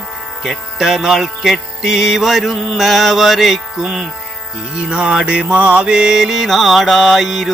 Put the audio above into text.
കെട്ടനാൾ കെട്ടി വരുന്നവരേക്കും ഈ നാട് മാവേലി നാടായിരുന്നു.